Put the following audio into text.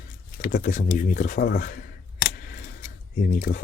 To takie są i w mikrofalach. I w mikrofalach.